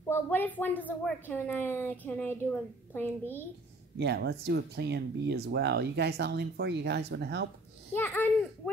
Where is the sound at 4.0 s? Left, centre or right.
Right.